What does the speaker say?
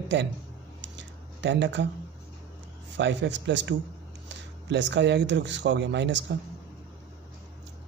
10, 10 रखा, 5x plus 2 plus का जाएगा तो किसका हो गया माइनस का।